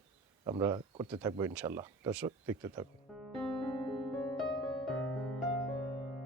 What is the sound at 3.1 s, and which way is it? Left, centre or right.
Music, centre.